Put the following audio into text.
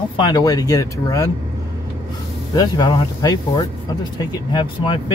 I'll find a way to get it to run. Especially if I don't have to pay for it. I'll just take it and have somebody fix.